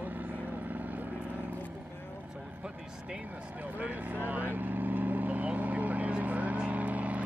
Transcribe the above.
So we put these stainless steel bands on the locally produced birch.